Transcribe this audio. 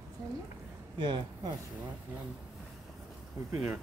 Yeah, that's all right. We've been here.